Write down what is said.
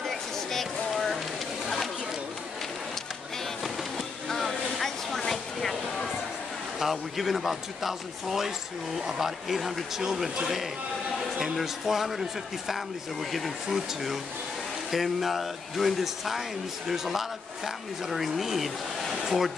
Whether it's a stick or a computer. And I just want to make them happy. We're giving about 2,000 toys to about 800 children today. And there's 450 families that we're giving food to. And during these times, there's a lot of families that are in need for.